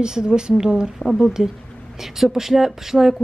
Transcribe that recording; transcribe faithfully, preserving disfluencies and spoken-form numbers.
семьдесят восемь долларов. Обалдеть. Все, пошла, пошла я.